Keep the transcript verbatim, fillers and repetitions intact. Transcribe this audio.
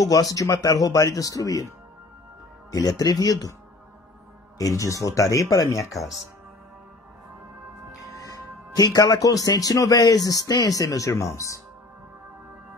Gosta de matar, roubar e destruir. Ele é atrevido. Ele diz: voltarei para minha casa. Quem cala consente. Se não houver resistência, meus irmãos.